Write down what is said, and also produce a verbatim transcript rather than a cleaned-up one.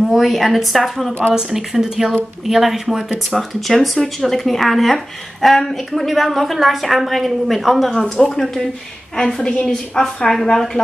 Mooi en het staat gewoon op alles en ik vind het heel, heel erg mooi op dit zwarte jumpsuitje dat ik nu aan heb. Um, ik moet nu wel nog een laagje aanbrengen. Ik moet mijn andere hand ook nog doen. En voor degenen die zich afvragen welk